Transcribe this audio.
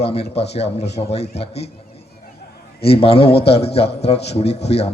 রামের পাশে আমরা সবাই থাকি। এই মানবতার যাত্রার শরিক হয়ে।